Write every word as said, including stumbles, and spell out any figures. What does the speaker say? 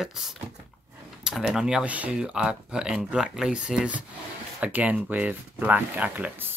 And then on the other shoe I put in black laces, again with black aglets.